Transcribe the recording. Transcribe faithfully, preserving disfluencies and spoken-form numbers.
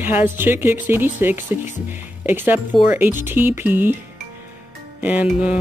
Has Chick x eighty-six except for H T P and uh,